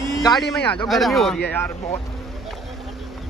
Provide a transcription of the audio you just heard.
गाड़ी में ही आ जाओ, गर्मी हो रही है यार बहुत।